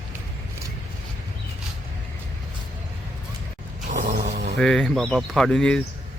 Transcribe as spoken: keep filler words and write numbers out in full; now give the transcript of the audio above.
हे बाबा, फाडून येईल.